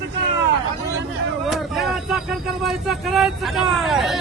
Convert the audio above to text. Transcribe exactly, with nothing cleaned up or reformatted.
या चाकणकर बाईचं करायचं काय?